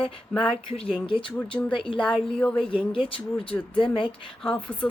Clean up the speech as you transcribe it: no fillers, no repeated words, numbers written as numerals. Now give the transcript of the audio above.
Merkür Yengeç Burcu'nda ilerliyor ve Yengeç Burcu demek hafıza.